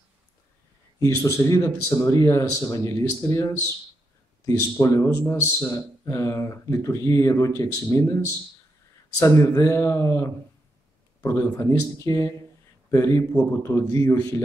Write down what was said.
Η ιστοσελίδα της Ενορίας Ευαγγελίστριας της πόλεως μας λειτουργεί εδώ και 6 μήνες. Σαν ιδέα πρωτοεμφανίστηκε περίπου από το